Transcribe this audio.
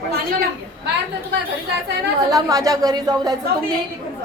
चला, बाहेर तर तुम्हाला घरी जायचं आहे ना? मला माझ्या घरी जाऊ द्यायचं. तुम्ही.